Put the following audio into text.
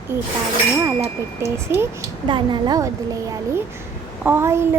ఈ కాడను అలా పెట్టేసి దాన్ని అలా వదిలేయాలి. ఆయిల్.